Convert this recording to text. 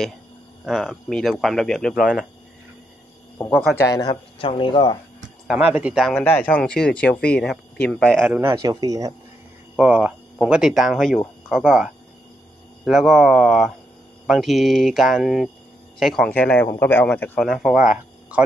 มีความระเบียบเรียบร้อยนะ ผมก็เข้าใจนะครับ ช่องนี้ก็สามารถไปติดตามกันได้ช่องชื่อเชลฟี่นะครับ พิมพ์ไปอารุณาเชลฟี่นะครับ ก็ผมก็ติดตามเขาอยู่เขาก็ แล้วก็ บางทีการใช้ของใช้อะไรผมก็ไปเอามาจากเขานะ เพราะว่าเขา